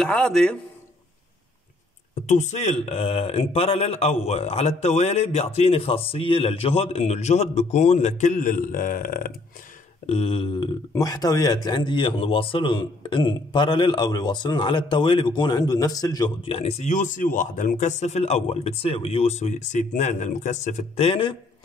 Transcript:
بالعادة التوصيل in parallel أو على التوالي بيعطيني خاصية للجهد، انه الجهد بيكون لكل المحتويات اللي عندي إياهم واصلهم in parallel أو اللي واصلهم على التوالي بيكون عنده نفس الجهد. يعني UC 1 المكثف الأول بتساوي UC 2 المكثف الثاني.